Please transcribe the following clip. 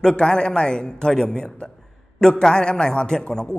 Được cái là em này thời điểm hiện tại, được cái là em này hoàn thiện của nó cũng.